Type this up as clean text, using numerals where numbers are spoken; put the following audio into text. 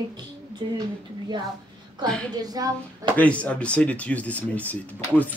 Ebintu byawe. Guys, I've decided to use this mindset because